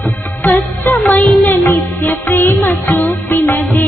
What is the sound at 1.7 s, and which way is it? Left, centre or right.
Music, left.